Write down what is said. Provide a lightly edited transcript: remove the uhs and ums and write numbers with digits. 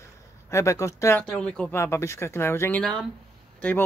Hele, kostela, kterou mi koupila babička k narozeninám. Tady bylo.